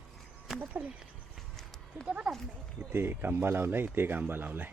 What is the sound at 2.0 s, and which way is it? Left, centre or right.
Speech, right.